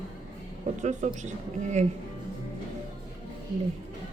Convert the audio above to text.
어쩔 수 없이 예. 네.